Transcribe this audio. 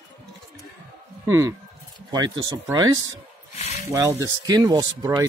Quite a surprise. While the skin was bright